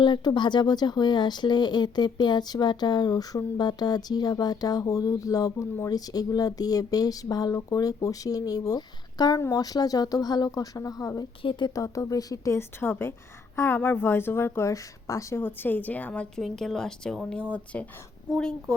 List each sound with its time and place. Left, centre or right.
0.0 s speech: left
12.5 s speech: left
14.7 s speech: left
15.4 s a woman's voice: left
16.3 s speech: centre
17.5 s a woman's voice: centre